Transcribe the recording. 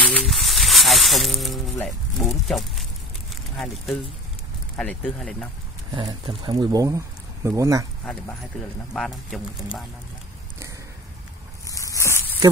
2004 trồng, 204, 204, 205. À, tầm khoảng 14 năm. 203, 24, 205, 3 năm trồng, trồng 3 năm đó.